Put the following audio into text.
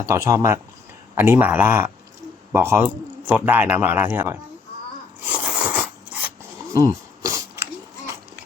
ต่อชอบมาก อันนี้หม่าล่า บอกเขาซดได้นะหม่าล่าที่อร่อย อืม